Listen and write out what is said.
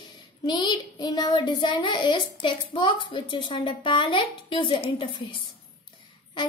Need in our designer is text box, which is under palette user interface. And